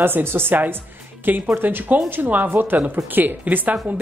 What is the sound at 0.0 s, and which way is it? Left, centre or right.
A woman's voice, right.